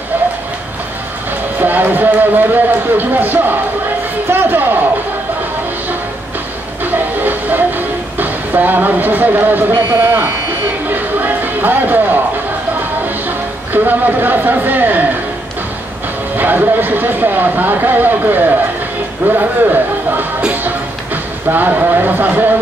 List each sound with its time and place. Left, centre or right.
1.6 s speech: right
6.8 s train: right
10.9 s a sound: right
13.8 s speech: right
16.3 s speech: right
20.6 s a sound: right